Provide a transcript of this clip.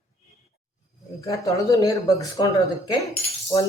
ಈಗ ತೊಳೆದು ನೀರು ಬಗ್ಸ್ಕೊಂಡಿರೋದಕ್ಕೆ ಒಂದು.